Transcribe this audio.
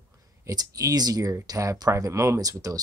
It's easier to have private moments with those.